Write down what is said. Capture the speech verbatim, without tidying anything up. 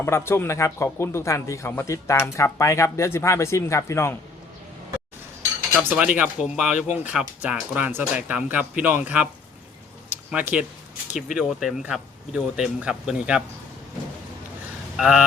รับชมนะครับ ขอบคุณทุกท่านที่เขามาติดตามครับไปครับเดี๋ยวสิพาไปซิมครับพี่น้อง ครับสวัสดีครับผมบาวยพงศ์ครับจากร้านสแต็กตำครับพี่น้องครับ มาเข็ดคลิปวิดีโอเต็มครับวิดีโอเต็มครับตัวนี้ครับ เอ่